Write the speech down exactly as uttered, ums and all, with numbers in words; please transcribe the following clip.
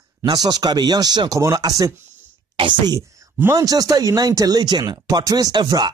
Na subscribe, yɛnhyɛ nkɔmmɔ no ase. Ɛsɛ Manchester United legend Patrice Evra.